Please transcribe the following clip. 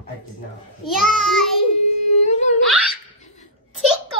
I did not. Yay! Tickle.